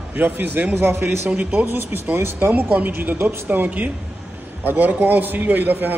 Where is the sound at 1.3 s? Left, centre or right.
Right.